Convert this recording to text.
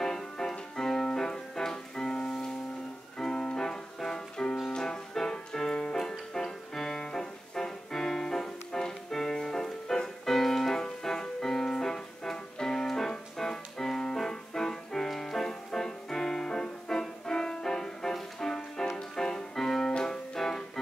(no speech)